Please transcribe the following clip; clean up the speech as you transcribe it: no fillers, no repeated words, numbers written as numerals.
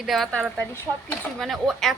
দেওয়া তাড়াতাড়ি সব কিছুই, মানে ও।